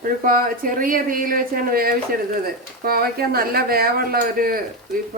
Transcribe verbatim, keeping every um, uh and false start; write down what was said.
ഒരു ചെറിയ തീയിൽ വെച്ചാണ് വേവിച്ചെടുത്തത്. കോവയ്ക്ക നല്ല വേവുള്ള ഒരു വിഭവം.